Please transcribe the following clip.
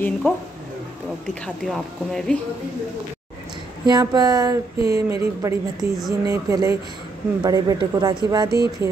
इनको। तो अब दिखाती हूँ आपको मैं भी। यहाँ पर फिर मेरी बड़ी भतीजी ने पहले बड़े बेटे को राखी बांधी, फिर।